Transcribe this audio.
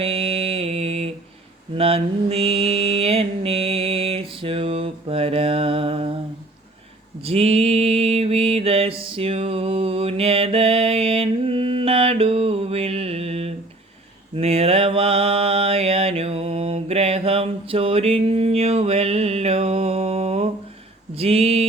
നന്ദി എന്നേശുപരാ. ജീവിതശൂന്യതയെൻ നടുവിൽ നിറവായ അനുഗ്രഹം ചൊരിഞ്ഞുവല്ലോ.